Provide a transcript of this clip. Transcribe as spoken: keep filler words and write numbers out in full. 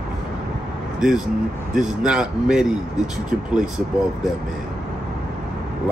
There's, there's not many that you can place above that man.